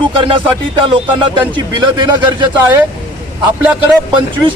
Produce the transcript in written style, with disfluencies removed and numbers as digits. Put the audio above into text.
करण्यासाठी त्या लोकांना त्यांची बिलं देणं गरजेचं आहे. आपल्याकडे 25.